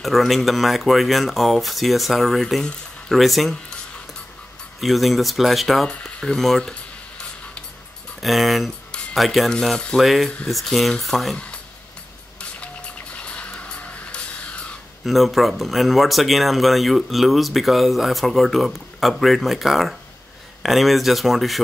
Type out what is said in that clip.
Running the Mac version of CSR Racing using the Splashtop remote, and I can play this game fine, no problem. And once again I'm gonna lose because I forgot to upgrade my car. Anyways, just want to show.